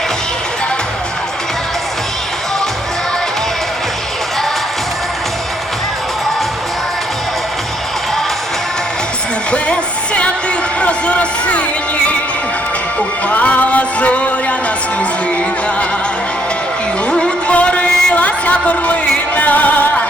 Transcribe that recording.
З небес святих прозоро синіх упала зоряна сльозина і утворилася перлина.